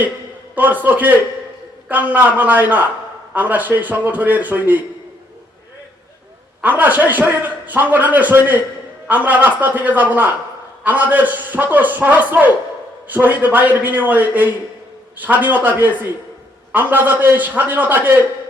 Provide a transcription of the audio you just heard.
তোর চোখে কান্না মানায় না। আমরা সেই সংগঠনের সৈনিক, আমরা সেই শহীদ সংগঠনের সৈনিক। আমরা রাস্তা থেকে যাব না। আমাদের শত সহস্র শহীদ ভাইয়ের বিনিময়ে এই স্বাধীনতা পেয়েছি। আমরা যাতে এই স্বাধীনতাকে